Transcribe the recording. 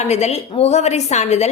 சான்றிதழ், முகவரி சான்றிதழ்.